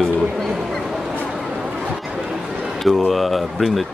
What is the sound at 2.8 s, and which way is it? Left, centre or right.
Speech, centre.